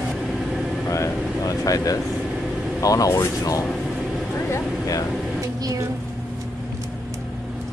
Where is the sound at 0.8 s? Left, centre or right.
Left.